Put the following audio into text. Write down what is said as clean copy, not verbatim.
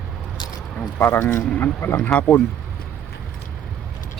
Yung parang ano pa lang hapon.